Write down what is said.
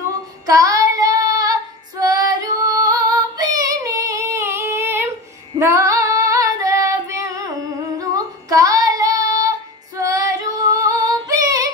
Kala Swarupini, Nada Bindu Kala Swarupini.